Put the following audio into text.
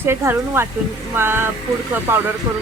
घालून वाटून पूड पावडर करून.